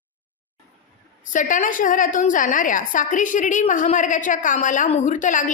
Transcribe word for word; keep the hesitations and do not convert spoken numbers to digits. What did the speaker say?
सटाणा शहरातून जाणाऱ्या साक्री शिर्डी महामार्गाच्या कामाला मुहूर्त लागला.